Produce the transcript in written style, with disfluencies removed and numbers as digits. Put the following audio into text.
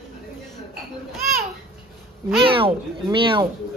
Meow meow.